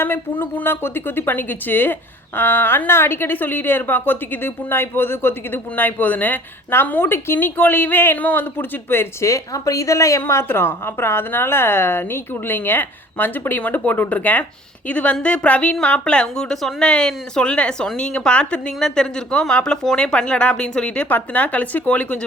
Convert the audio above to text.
எல்லாமே புண்ணு புண்ணாக கொத்தி கொத்தி பண்ணிக்கிச்சு. அண்ணா அடிக்கடி சொல்லிக்கிட்டே இருப்பான், கொத்திக்குது புண்ணாய் போகுது, கொத்திக்குது புண்ணாய் போகுதுன்னு. நான் மூட்டு கிண்ணி கோழியவே என்னமோ வந்து பிடிச்சிட்டு போயிடுச்சு. அப்புறம் இதெல்லாம் ஏமாத்திரம். அப்புறம் அதனால் நீக்கி விடலைங்க, மஞ்சப்பொடியை மட்டும் போட்டு விட்ருக்கேன். இது வந்து பிரவீன் மாப்பிள்ளை உங்கள்கிட்ட நீங்கள் பார்த்துருந்தீங்கன்னா தெரிஞ்சிருக்கும், மாப்பிள்ளை ஃபோனே பண்ணலடா அப்படின்னு சொல்லிட்டு 10 நாள் கழித்து கோழி குஞ்சு.